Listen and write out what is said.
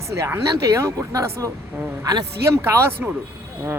అసలు అన్న అంటే ఏమనుకుంటున్నారు అసలు? ఆయన సీఎం కావాల్సినోడు.